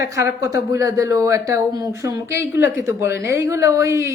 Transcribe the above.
খারাপ কথা বইলা দিল, একটা অমুক সমুক, এইগুলা কিন্তু বলে না। এইগুলো ওই।